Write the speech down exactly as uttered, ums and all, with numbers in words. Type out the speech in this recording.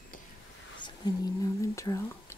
So then you know the drill.